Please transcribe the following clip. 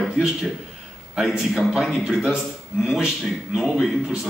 Поддержки IT-компаний придаст мощный новый импульс.